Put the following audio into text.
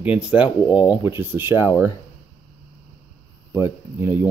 Against that wall, which is the shower, but you know, you